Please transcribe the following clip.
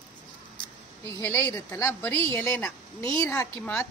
ಈಗ ಎಲೆ ಇರುತ್ತಲ್ಲ, ಬರೀ ಎಲೆನ ನೀರು ಹಾಕಿ ಮಾತ್ರ.